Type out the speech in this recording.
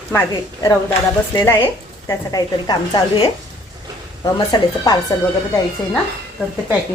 मागे राहुलदादा बसलेला आहे, त्याचं काहीतरी काम चालू आहे. मसाल्याचं पार्सल वगैरे द्यायचं आहे ना, तर ते पॅकिंग.